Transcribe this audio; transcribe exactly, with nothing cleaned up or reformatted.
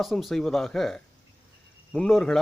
வாசம் செய்வதாக முன்னோர்களால்.